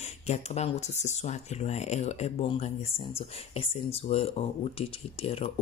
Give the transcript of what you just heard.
Ngiyacabanga ukuthi usisi wakhe lo ebonga ngesenzo esenziwe uDJ Tira.